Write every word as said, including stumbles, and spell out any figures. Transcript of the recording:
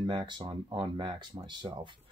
Max on, on Macs myself.